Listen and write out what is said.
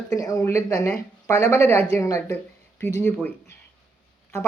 ഉള്ളിൽ തന്നെ പല പല രാജ്യങ്ങളായിട്ട് പിരിഞ്ഞു പോയി. അപ്പോൾ.